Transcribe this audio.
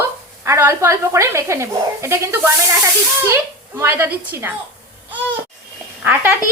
আর অল্প অল্প করে মেখে নেব। এটা কিন্তু গমের আটা দিচ্ছি, ময়দা দিচ্ছি না। আটা দিয়ে।